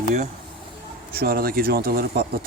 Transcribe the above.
Şu aradaki contaları patlatıp.